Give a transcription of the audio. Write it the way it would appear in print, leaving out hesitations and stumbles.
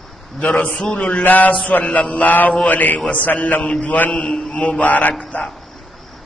د رسول الله صلی الله علیه وسلم ژوند مبارک ته.